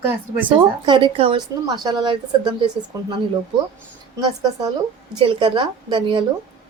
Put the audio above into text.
So కర్రీకి కావాల్సిన మసాలాలు అయితే సిద్ధం చేసేసుకుంటున్నాను. ఈలోపు గసగసాలు, జీలకర్ర, ధనియాలు.